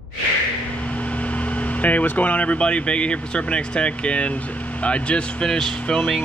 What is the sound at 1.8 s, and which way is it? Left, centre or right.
Speech, left.